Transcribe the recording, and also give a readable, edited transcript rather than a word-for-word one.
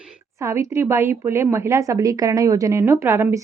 ಸಾವಿತ್ರಿಬಾಯಿ ಫುಲೆ ಮಹಿಳಾ ಸಬಲೀಕರಣ ಯೋಜನೆಯನ್ನು ಪ್ರಾರಂಭಿಸಿದರು.